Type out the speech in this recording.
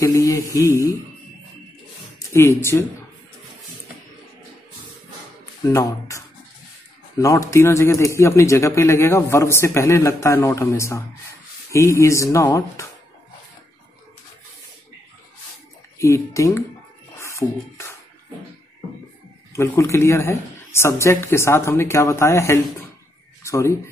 के लिए he is not, not तीनों जगह देखिए अपनी जगह पे लगेगा, वर्ब से पहले लगता है नॉट हमेशा। He is not eating food, बिल्कुल क्लियर है। सब्जेक्ट के साथ हमने क्या बताया, हेल्प, सॉरी।